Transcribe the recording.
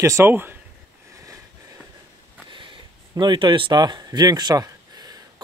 Są. No i to jest ta większa.